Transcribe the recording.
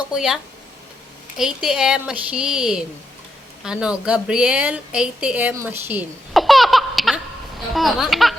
Kuya? ATM machine. Ano, Gabriel ATM machine. Na? Tama?